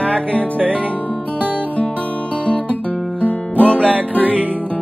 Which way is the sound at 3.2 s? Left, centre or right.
Left.